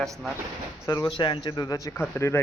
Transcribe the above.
असणार. सर्व शेळ्यांची दुधाची खात्री राहील.